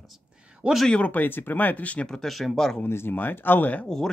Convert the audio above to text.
Отже, європейці приймають рішення про те, що ембарго вони знімають, але Угорщина.